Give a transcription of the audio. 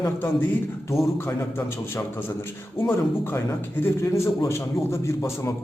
Kaynaktan değil, doğru kaynaktan çalışan kazanır. Umarım bu kaynak hedeflerinize ulaşan yolda bir basamak.